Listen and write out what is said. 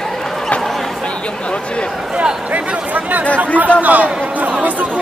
그렇지. 야, 그리스 한번 해.